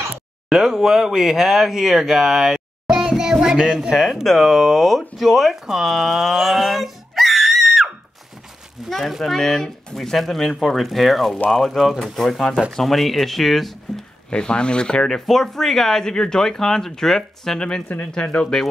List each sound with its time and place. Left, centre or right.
0.5 s speech: centre
3.9 s speech: centre
14.3 s speech: centre
17.8 s speech: left
18.1 s speech: left